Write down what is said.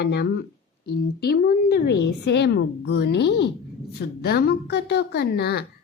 మనం ఇంటి ముందు వేసే ముగ్గుని శుద్ధ ముక్కతో కన్నా.